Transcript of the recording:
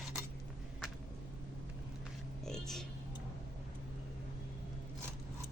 এই যে।